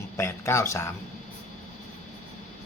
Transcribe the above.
893